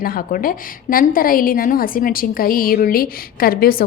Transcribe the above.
ಹಾಕ್ಕೊಂಡೆ. ನಂತರ ಇಲ್ಲಿ ನಾನು ಹಸಿಮೆಣಸಿನ್ಕಾಯಿ, ಈರುಳ್ಳಿ, ಕರಿಬೇವು ಸೊಪ್ಪು.